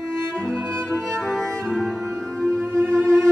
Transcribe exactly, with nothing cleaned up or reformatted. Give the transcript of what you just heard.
(no speech)